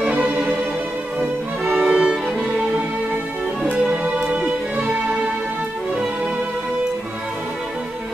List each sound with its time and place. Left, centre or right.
0.0 s music: centre
1.6 s music: centre
4.0 s music: centre